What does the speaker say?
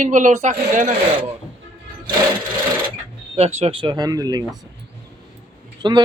করলে ওর চাকরি দেয় না কেন আবার? 100 100 হ্যান্ডেলিং আছে। সুন্দর।